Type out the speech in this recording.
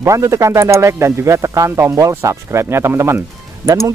Bantu tekan tanda like dan juga tekan tombol subscribe-nya teman-teman. Dan mungkin